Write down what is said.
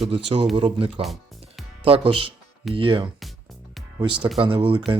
Щодо цього виробника. Також є ось така невелика.